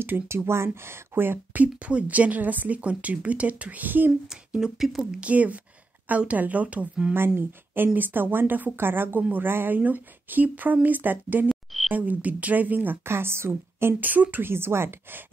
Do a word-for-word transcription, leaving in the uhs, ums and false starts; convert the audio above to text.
twenty-one, where people generously contributed to him. You know, people gave out a lot of money. And Mister Wonderful Karangu Muraya, you know, he promised that Dennis will be driving a car soon. And true to his word,